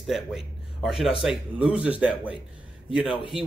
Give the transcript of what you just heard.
That weight, or should I say loses that weight. You know, he